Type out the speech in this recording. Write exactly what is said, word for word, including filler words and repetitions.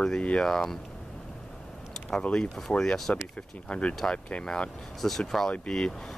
The um, I believe before the S W fifteen hundred type came out. So this would probably be